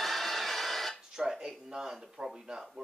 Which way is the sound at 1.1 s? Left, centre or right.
Centre.